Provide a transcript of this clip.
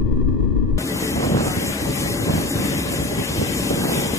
(no speech)